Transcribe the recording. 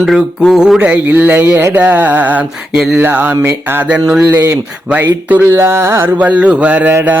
கூட இல்லையடா, எல்லாமே அதனுள்ளே வைத்துள்ளார் வள்ளுவரடா.